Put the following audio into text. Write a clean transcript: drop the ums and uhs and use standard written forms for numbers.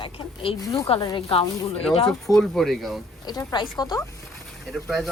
দেখেন এই ব্লু কালারের গাউনগুলো, এটা হচ্ছে ফুল পরি গাউন। এটার প্রাইস কত? এটা প্রাইস।